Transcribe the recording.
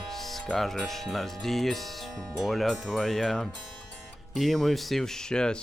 Скажеш: на здесь воля твоя, і ми всі в щасті.